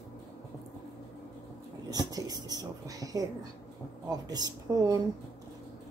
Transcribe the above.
I just taste this over here off the spoon.